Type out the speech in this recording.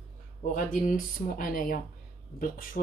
وغادي نسمو انايا بالقشور.